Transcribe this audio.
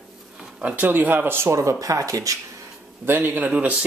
Until you have a sort of a package. Then you're going to do the